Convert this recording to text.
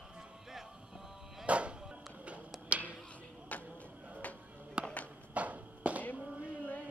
Memory lane.